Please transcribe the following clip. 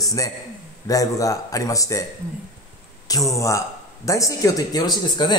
すね、ライブがありまして、今日は大盛況と言ってよろしいですかね。